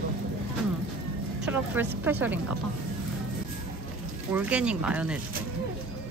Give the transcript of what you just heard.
응. 트러플 special인가 봐. Organic 마요네즈.